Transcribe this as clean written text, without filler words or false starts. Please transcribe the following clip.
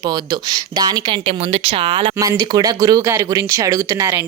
మర్చిపోవద్దు. దానికంటే ముందు చాలా మంది కూడా గురువు గారి గురించి అడుగుతున్నారండి.